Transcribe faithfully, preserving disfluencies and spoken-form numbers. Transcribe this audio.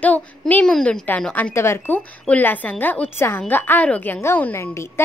మీ ముందుంటాను. అంతవరకు ఉల్లాసంగా, ఉత్సాహంగా, ఆరోగ్యంగా ఉండండి.